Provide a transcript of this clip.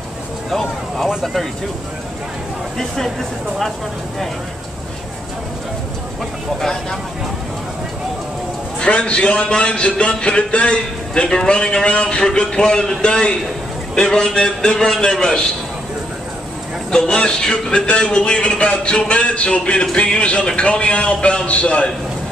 No, I want the 32. This said this is the last run of the day. What the fuck? Friends, the R9s are done for the day. They've been running around for a good part of the day. They've earned their rest. The last trip of the day will leave in about 2 minutes. It will be the BUs on the Coney Island bound side.